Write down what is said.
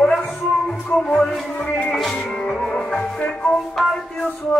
Corazón como el mío, que compartió su